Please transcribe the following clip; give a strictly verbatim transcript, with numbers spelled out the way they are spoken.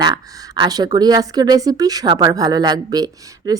আশা করি আজকের রেসিপি সবার ভালো লাগবে।